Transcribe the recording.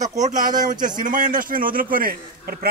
కోట్ల ఆదాయం వచ్చే సినిమా ఇండస్ట్రీని వదులుకొని మరి.